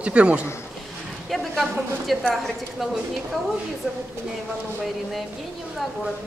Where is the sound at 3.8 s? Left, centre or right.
Centre.